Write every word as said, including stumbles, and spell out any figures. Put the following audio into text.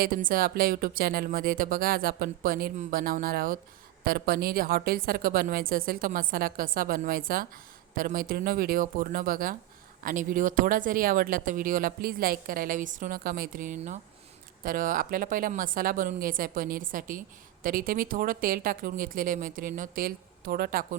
तुमचं आपल्या यूट्यूब चॅनलमध्ये. तर बघा, आज आपण पनीर बनवणार आहोत. तर पनीर हॉटेलसारखं बनवायचं असेल तर मसाला कसा बनवायचा, तर मैत्रिणींनो व्हिडिओ पूर्ण बघा आणि व्हिडिओ थोडा जरी आवडला तर व्हिडिओला प्लीज लाईक करायला विसरू नका मैत्रिणींनो. तर आपल्याला पहिला मसाला बनवून घ्यायचा आहे पनीरसाठी. तर इथे मी थोडं तेल टाकून घेतलेलं आहे मैत्रिणींनो. तेल थोडं टाकून.